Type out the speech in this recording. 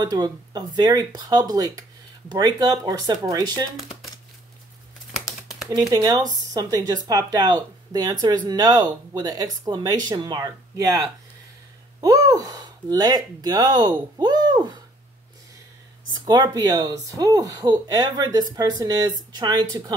Through a very public breakup or separation. Anything else? Something just popped out. The answer is no with an exclamation mark. Yeah. Woo. Let go. Woo. Scorpios. Woo. Whoever this person is trying to come